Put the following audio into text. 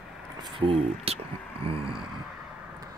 Food.